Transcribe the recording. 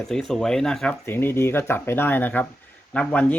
สวยๆนะครับ เสียงดีๆก็จัดไปได้นะครับ นับวันยิ่ง